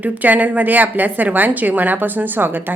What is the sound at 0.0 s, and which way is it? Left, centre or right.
A woman's voice, right.